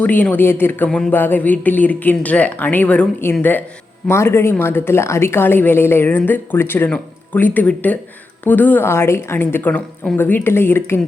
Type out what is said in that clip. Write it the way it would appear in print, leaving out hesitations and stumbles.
சூரியன் உதயத்திற்கு முன்பாக வீட்டில் இருக்கின்ற அனைவரும் இந்த மார்கழி மாதத்தில் அதிகாலை வேளையில் எழுந்து குளிச்சிடணும். குளித்துவிட்டு புது ஆடை அணிந்துக்கணும். உங்கள் வீட்டில் இருக்கின்ற